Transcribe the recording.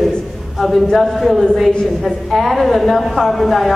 Of industrialization has added enough carbon dioxide.